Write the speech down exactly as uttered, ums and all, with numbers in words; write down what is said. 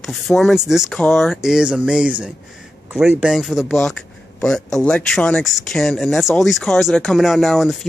Performance, this car is amazing. Great bang for the buck, but electronics can, and that's all these cars that are coming out now in the future.